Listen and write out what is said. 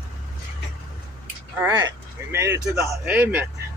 All right, we made it to the pavement.